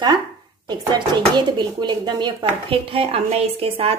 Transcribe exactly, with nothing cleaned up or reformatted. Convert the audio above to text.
का टेक्सचर चाहिए, तो बिल्कुल एकदम ये परफेक्ट है। अब मैं इसके साथ।